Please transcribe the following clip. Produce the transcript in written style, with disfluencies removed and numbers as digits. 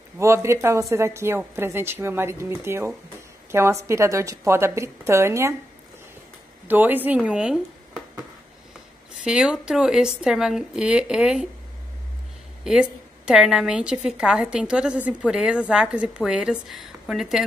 Vou abrir pra vocês aqui o presente que meu marido me deu, que é um aspirador de pó da Britânia, 2 em 1, filtro externamente eficaz, retém todas as impurezas, ácaros e poeiras, fornecendo.